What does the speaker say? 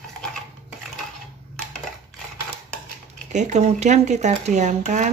Oke, kemudian kita diamkan.